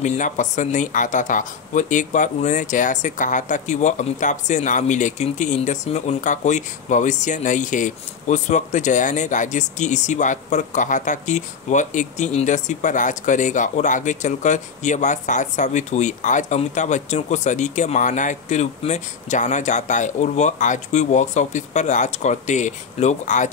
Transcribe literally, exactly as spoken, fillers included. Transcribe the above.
मिलना पसंद नहीं आता था। और एक बार उन्होंने जया से कहा था कि वह अमिताभ से ना मिले क्योंकि इंडस्ट्री में उनका कोई भविष्य नहीं है। उस वक्त जया ने राजेश की इसी बात पर कहा था कि वह एक दिन इंडस्ट्री पर राज करेगा और आगे चलकर यह बात साच साबित हुई। आज अमिताभ बच्चन को सदी के महानायक के रूप में जाना जाता है और वह आज भी बॉक्स ऑफिस पर राज करते हैं। लोग आज।